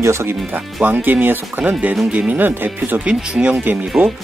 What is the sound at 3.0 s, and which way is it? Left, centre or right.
Speech, right.